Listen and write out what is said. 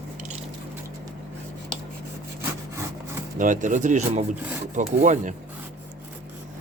Давайте розріжемо, мабуть, пакування.